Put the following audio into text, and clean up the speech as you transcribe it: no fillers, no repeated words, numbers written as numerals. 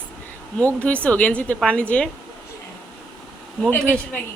মুখ ধুইছো? গেঞ্জিতে পানি যে মুখ ধুই। বেশিরভাগই।